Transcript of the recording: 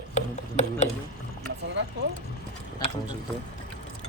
मसाला टाकतो.